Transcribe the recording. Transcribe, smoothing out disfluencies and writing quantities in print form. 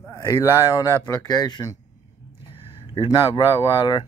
He lie on application. He's not Rottweiler.